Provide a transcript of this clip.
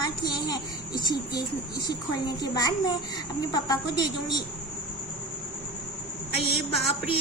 किए हैं। इसे खोलने के बाद मैं अपने पापा को दे दूंगी। अरे बाप रे।